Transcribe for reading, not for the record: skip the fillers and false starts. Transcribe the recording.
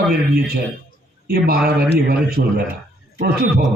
মেরে দিয়েছেন। এ মারামারি এবারে চলবে না, প্রস্তুত হন।